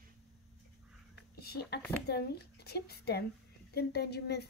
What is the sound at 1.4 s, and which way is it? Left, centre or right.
A woman's voice, left.